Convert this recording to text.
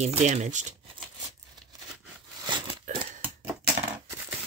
And damaged.